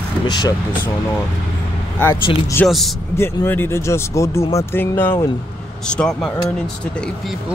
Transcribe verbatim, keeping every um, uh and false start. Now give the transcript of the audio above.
Let me shut this one off. Actually just getting ready to just go do my thing now and start my earnings today, people.